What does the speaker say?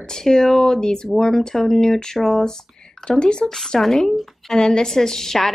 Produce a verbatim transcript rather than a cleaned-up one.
Two, these warm tone neutrals. Don't these look stunning? And then this is Shadow.